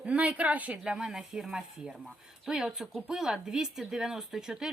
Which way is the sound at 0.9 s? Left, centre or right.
Centre.